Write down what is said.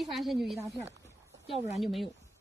一发现就一大片，要不然就没有。